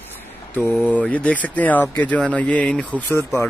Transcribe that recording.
तो ये देख सकते हैं आपके जो है ना ये इन खूबसूरत पहाड़।